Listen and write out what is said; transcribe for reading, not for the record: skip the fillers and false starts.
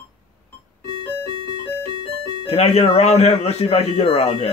Can I get around him? Let's see if I can get around him.